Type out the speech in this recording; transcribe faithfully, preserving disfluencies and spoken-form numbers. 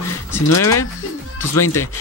diecinueve, tus veinte.